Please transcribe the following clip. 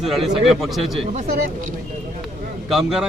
झाले सगळ्या पक्षाचे. कामगारां.